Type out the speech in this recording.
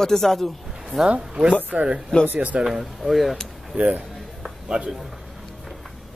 What is that do? No? Where's the starter? I don't see a starter one. Oh yeah. Yeah. Watch it.